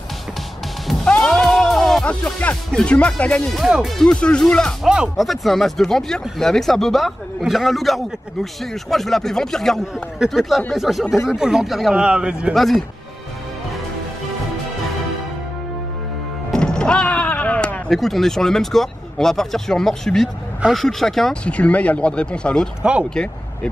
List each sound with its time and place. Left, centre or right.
1.0 s music: centre
2.0 s speech: centre
3.6 s speech: centre
4.0 s speech: centre
4.8 s speech: centre
5.1 s speech: centre
12.5 s speech: centre
16.4 s music: centre
17.8 s speech: centre
21.5 s speech: centre
22.8 s speech: centre
23.0 s speech: centre